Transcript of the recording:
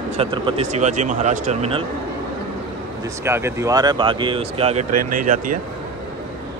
Chhatrapati Shivaji Maharaj terminal, जिसके आगे दीवार है, बाकी उसके आगे ट्रेन नहीं जाती है।